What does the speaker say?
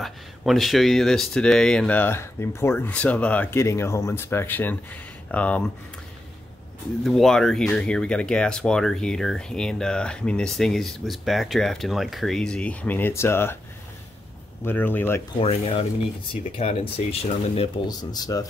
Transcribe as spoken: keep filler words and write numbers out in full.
I want to show you this today and uh, the importance of uh, getting a home inspection. Um, the water heater here, we got a gas water heater, and uh, I mean, this thing is was backdrafting like crazy. I mean, it's uh, literally like pouring out. I mean, you can see the condensation on the nipples and stuff.